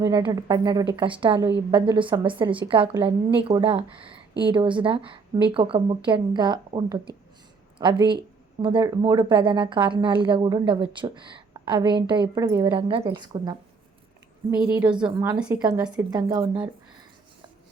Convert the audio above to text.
పడినటువంటి కష్టాలు, ఇబ్బందులు, సమస్యలు, చికాకులు అన్నీ కూడా ఈ రోజున మీకు ఒక ముఖ్యంగా ఉంటుంది. అవి మూడు ప్రధాన కారణాలుగా కూడా ఉండవచ్చు. అవేంటో ఇప్పుడు వివరంగా తెలుసుకుందాం. మీరు ఈరోజు మానసికంగా సిద్ధంగా ఉన్నారు.